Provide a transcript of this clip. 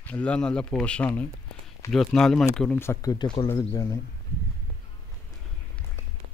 എല്ലാം നല്ല പോഷാണ്. 24 മണിക്കൂറും സെക്യൂരിറ്റി ഒക്കെ ഉള്ള വില്ലയാണ്.